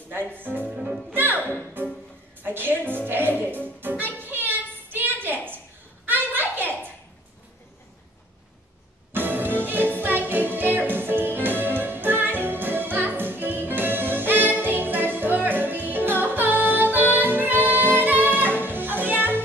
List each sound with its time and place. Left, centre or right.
0.3 s speech: right
1.1 s music: right
2.4 s a woman's voice: right
4.2 s a sound: right
9.1 s music: right